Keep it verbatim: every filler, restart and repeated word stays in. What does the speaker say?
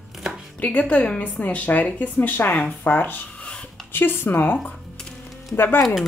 Приготовим мясные шарики, смешаем фарш, чеснок, добавим